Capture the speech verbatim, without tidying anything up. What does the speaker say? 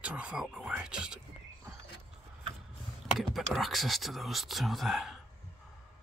Trough out the way just to get better access to those two there.